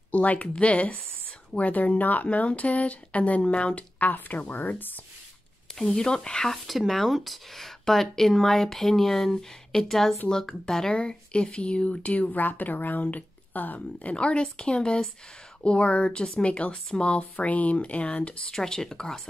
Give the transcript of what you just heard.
like this, where they're not mounted, and then mount afterwards. And you don't have to mount, but in my opinion, it does look better if you do wrap it around an artist canvas or just make a small frame and stretch it across.